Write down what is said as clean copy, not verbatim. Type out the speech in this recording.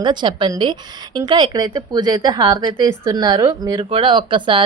చెప్పండి. ఇంకా ఇక్కడైతే పూజ అయితే హారతి అయితే ఇస్తున్నారు. మీరు కూడా ఒక్కసారి.